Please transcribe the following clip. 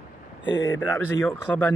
But that was the yacht club in.